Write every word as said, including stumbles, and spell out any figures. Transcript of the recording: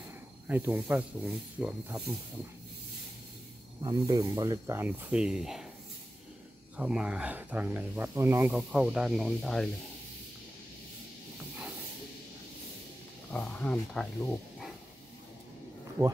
ให้ถุงผ้าสูงสวมทับครับ น้ำดื่มบริการฟรี เข้ามาทางในวัดน้องเขาเข้าด้านโน้นได้เลย ก็ห้ามถ่ายรูป